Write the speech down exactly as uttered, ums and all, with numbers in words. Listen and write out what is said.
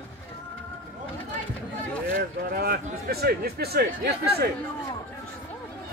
Есть, здорово. Не спеши, не спеши, не спеши.